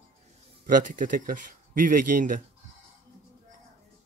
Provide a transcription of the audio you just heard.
Pratikte tekrar. View again de.